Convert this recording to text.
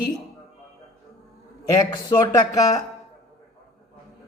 100 টাকা।